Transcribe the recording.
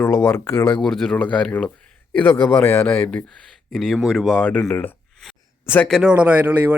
വർക്കുകളെ കുറിച്ചിട്ടുള്ള കാര്യങ്ങളും ഇതൊക്കെ പറയാനായിട്ട് ഇനിയും ഒരുപാടുണ്ട്. സെക്കൻഡ് ഓണറായിട്ടുള്ള ഈ.